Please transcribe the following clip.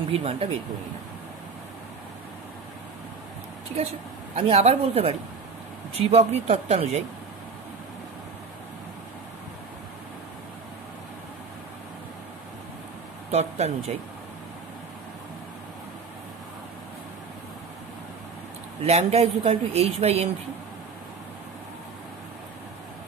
ভির মানটা বের করে নিলাম। ঠিক আছে, আমি আবার বলতে পারি D ব্রগলির তত্ত্বানুযায়ী lambda is equal to h by mv।